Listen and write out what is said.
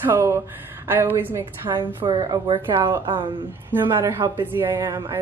So I always make time for a workout, no matter how busy I am. I